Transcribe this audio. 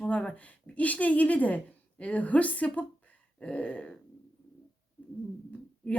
Var. İşle ilgili de hırs yapıp.